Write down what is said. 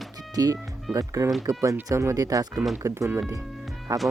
चिठ्ठी गट क्रमांक 55मध्ये, तास क्रमांक 2मध्ये. हा.